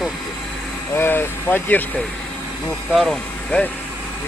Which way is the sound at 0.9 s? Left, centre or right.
Left.